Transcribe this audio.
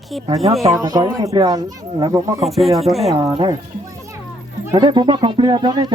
Nyob tos ntawm ko ib me pliag lawv puas muaj khoom plig rau nej os na. Nej puas muaj khoom plig rau nej?